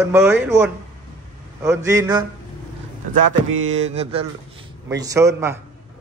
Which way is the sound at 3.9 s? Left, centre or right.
Centre.